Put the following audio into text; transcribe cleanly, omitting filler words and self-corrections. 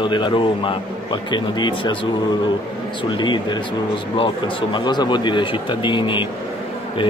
Della Roma, qualche notizia sul leader, sullo sblocco, insomma, cosa può dire ai cittadini?